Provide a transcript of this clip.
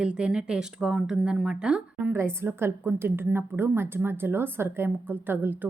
వెళ్తేనే టేస్ట్ బాగుంటుందన్నమాట. మనం రైస్లో కలుపుకొని తింటున్నప్పుడు మధ్య మధ్యలో సొరకాయ ముక్కలు తగులుతూ.